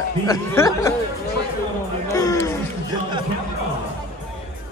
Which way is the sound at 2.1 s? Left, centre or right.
Centre.